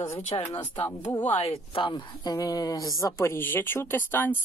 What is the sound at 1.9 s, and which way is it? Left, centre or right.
A woman's voice, left.